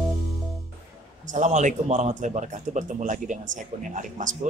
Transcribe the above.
Assalamualaikum warahmatullahi wabarakatuh. Bertemu lagi dengan saya Kurnia Arif Maspul.